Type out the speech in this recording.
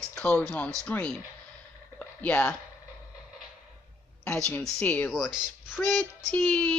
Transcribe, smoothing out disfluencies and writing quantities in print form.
Colors on screen. Yeah. As you can see, it looks pretty.